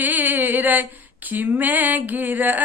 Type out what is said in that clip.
کی می‌گیره.